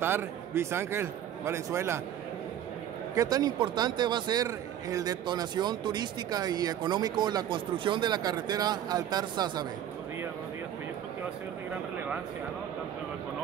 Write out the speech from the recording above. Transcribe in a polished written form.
Luis Ángel Valenzuela, ¿qué tan importante va a ser el detonación turística y económico la construcción de la carretera Altar Sásabe? Buenos días, buenos días. Pues yo creo que va a ser de gran relevancia, ¿no? Tanto en lo económico.